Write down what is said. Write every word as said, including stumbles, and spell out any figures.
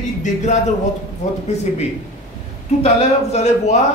Il dégrade votre, votre P C B. Tout à l'heure, vous allez voir.